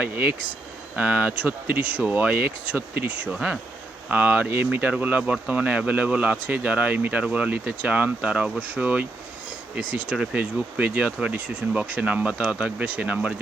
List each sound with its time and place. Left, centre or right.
0.0 s speech: right
3.3 s speech: centre